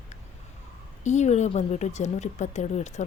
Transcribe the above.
ಈ ವಿಡಿಯೋ ಬಂದುಬಿಟ್ಟು ಜನವರಿ 22, 2000.